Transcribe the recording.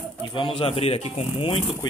E vamos abrir aqui com muito cuidado.